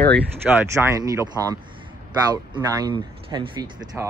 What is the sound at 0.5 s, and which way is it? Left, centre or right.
Speech, centre.